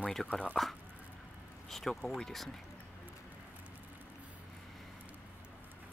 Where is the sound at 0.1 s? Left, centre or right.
Centre.